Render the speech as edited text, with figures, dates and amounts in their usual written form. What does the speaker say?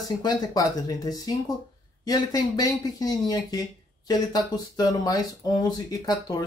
R$ 54,35. E ele tem bem pequenininho aqui, que ele tá custando mais 11,14.